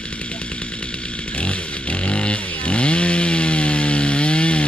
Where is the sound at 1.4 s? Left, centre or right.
Left.